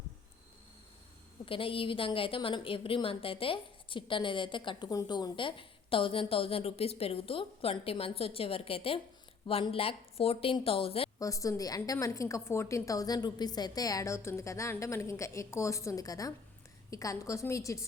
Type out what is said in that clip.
ఓకేనా? ఈ విధంగా అయితే మనం ఎవ్రీ మంత్ అయితే చిట్ అనేది అయితే కట్టుకుంటూ ఉంటే 1000 1000 రూపీస్ పెరుగుతూ 20 మంత్స్ వచ్చే వరకు అయితే 1,14,000 వస్తుంది. అంటే మనకి ఇంకా 14,000 రూపీస్ అయితే యాడ్ అవుతుంది కదా, అంటే మనకి ఇంకా ఎక్కువ వస్తుంది కదా. ఇక అందుకోసం ఈ చిట్స్.